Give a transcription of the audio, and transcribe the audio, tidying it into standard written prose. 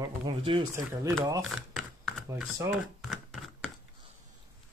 What we're going to do is take our lid off, like so.